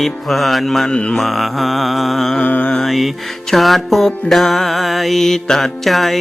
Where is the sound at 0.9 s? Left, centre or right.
Left.